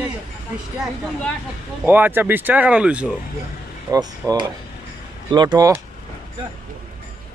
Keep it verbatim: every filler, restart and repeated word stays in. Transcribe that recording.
ও আচ্ছা, বিশ টাকা কেন লইছো? ও লটো।